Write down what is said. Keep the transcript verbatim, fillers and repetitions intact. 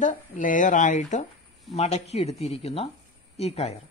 ലെയറായിട്ട് മടക്കിയെടുത്തിരിക്കുന്ന ഈ കയർ.